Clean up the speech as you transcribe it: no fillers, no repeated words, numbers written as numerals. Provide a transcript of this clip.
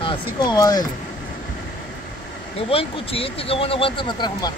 Así como va de él. Qué buen cuchillito y qué buenos guantes me trajo Marco.